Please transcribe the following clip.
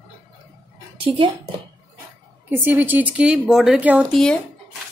ठीक है, किसी भी चीज की बॉर्डर क्या होती है?